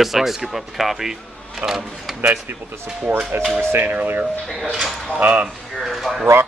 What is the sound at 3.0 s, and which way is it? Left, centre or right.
Speech, right.